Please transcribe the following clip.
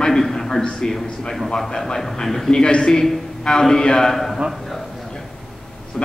Might be kind of hard to see. Let me see if I can block that light behind. But can you guys see how the... So